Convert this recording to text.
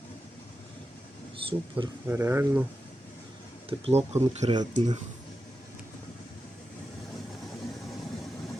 Супер, реально тепло конкретне.